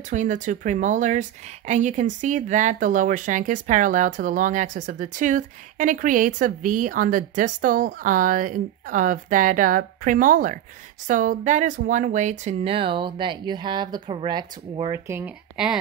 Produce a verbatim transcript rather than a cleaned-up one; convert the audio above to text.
Between the two premolars, and you can see that the lower shank is parallel to the long axis of the tooth, and it creates a V on the distal uh, of that uh, premolar. So that is one way to know that you have the correct working end.